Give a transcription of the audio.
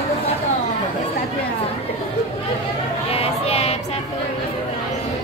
Ya, siap. 1, 2.